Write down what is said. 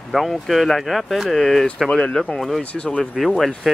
Donc la gratte, elle, ce modèle-là qu'on a ici sur la vidéo, elle fait